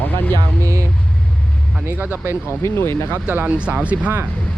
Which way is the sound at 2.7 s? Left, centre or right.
Left.